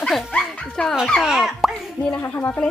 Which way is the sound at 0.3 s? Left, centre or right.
Centre.